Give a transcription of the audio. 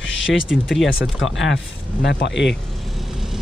36 F, ne pa E.